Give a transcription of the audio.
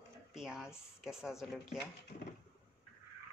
পিঁয়াজ, কেঁচা জলকীয়া।